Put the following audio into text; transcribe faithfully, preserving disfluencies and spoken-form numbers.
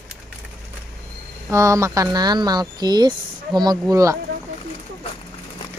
Uh, makanan Malkis, goma gula.